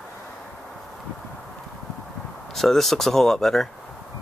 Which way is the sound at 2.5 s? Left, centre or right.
Centre.